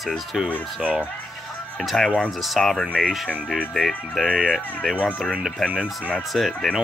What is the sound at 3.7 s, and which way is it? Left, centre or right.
Speech, centre.